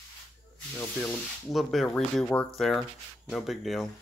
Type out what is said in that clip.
There'll be a little bit of redo work there, no big deal.